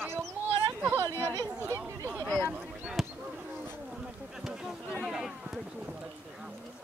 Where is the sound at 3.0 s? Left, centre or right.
Centre.